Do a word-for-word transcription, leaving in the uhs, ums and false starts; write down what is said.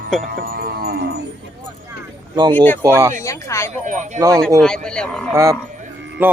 น้องโอปอ ยังขายบ่ออก น้องโอ ขายไปแล้ว ครับ